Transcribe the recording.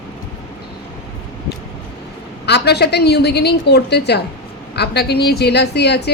আপনার সাথে new beginning করতে চায়, আপনাকে নিয়ে জেলাসি আছে।